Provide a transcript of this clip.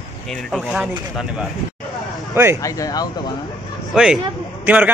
यहीँनिर टुङ्गाउँछौँ। धन्यवाद। ओए आइज, आऊ त भन। ओए, तिमीहरू।